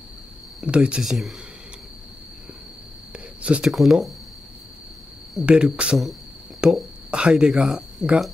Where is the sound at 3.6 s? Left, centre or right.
Centre.